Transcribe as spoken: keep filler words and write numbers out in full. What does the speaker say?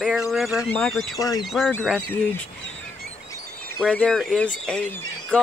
Bear River Migratory Bird Refuge, where there is a